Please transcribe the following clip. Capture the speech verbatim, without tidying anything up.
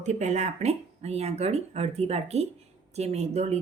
સૌથી પહેલાં આપણે અહીંયા આગળ અડધી વાડકી જે મેદો લીધો.